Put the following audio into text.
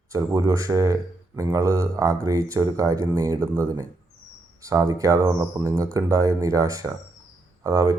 ചിലപ്പോൾ ഒരുപക്ഷെ നിങ്ങൾ ആഗ്രഹിച്ച ഒരു കാര്യം നേടുന്നതിന് സാധിക്കാതെ വന്നപ്പോൾ നിങ്ങൾക്കുണ്ടായ നിരാശ അത് ആ.